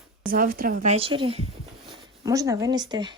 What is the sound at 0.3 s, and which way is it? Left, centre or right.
A woman's voice, right.